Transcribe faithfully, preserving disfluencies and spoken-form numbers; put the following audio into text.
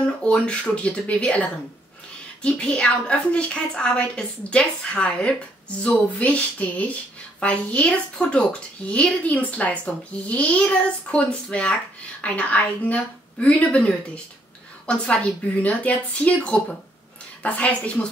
Und studierte B W Lerin. Die P R- und Öffentlichkeitsarbeit ist deshalb so wichtig, weil jedes Produkt, jede Dienstleistung, jedes Kunstwerk eine eigene Bühne benötigt. Und zwar die Bühne der Zielgruppe. Das heißt, ich muss